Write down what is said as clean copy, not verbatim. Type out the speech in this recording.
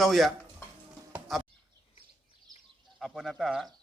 जाऊया. आपण आता.